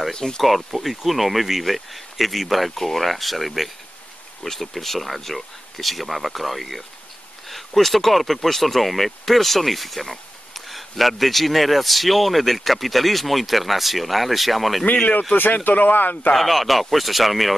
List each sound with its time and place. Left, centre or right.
0.1 s speech: centre
0.4 s speech: centre
15.4 s speech: left
16.3 s speech: centre